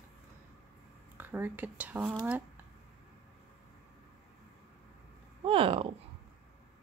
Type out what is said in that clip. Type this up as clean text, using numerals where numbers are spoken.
Kricketot. Whoa.